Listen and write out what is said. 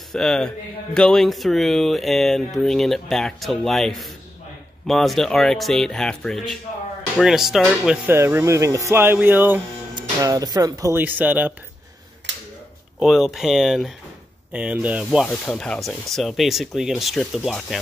Going through and bringing it back to life. Mazda RX-8 Halfbridge. We're going to start with removing the flywheel, the front pulley setup, oil pan, and water pump housing. So basically going to strip the block down.